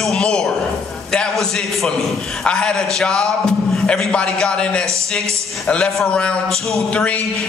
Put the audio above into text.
More. That was it for me. I had a job. Everybody got in at 6 and left around 2, 3.